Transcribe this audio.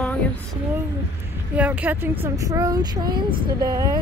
Long and slow. Yeah, we're catching some Tro trains today.